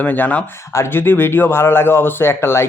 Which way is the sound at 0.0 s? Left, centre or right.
Left.